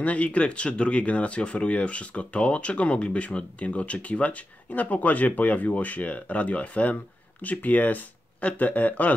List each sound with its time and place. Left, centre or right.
0.0 s speech: left